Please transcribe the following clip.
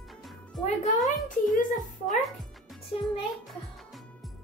We're going to use a fork to make.